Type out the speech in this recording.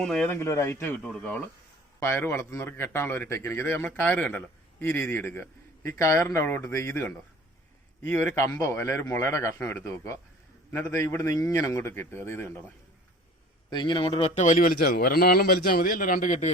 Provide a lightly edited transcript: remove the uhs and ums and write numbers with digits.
മൂന്ന് ഏതെങ്കിലും ഒരു ഐറ്റം ഇട്ട് കൊടുക്കുക. അവൾ പയറ് വളർത്തുന്നവർക്ക് കെട്ടാനുള്ള ഒരു ടെക്നിക്ക്. ഇത് നമ്മൾ കയറ് കണ്ടല്ലോ, ഈ രീതി എടുക്കുക. ഈ കയറിന്റെ അവിടെ ദേ ഇത് കണ്ടോ, ഈ ഒരു കമ്പോ അല്ലെങ്കിൽ ഒരു മുളയുടെ കഷ്ണം എടുത്ത് വെക്കുക. എന്നിട്ട് ദേ ഇവിടുന്ന് ഇങ്ങനെ അങ്ങോട്ട് കെട്ടുക. അത് ഇത് കണ്ടോ, ദേ ഇങ്ങനെ അങ്ങോട്ട് ഒരു ഒറ്റ വലി വലിച്ചാൽ മതി. ഒരെണ്ണം വലിച്ചാൽ മതി, അല്ല രണ്ട് കെട്ട്.